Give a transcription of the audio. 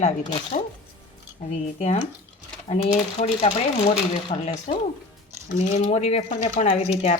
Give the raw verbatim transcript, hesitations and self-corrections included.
હલાવી દેશું આવી રીતે આમ. અને થોડીક આપણે મોરી વેફર લેશું અને એ મોરી વેફરને પણ આવી રીતે.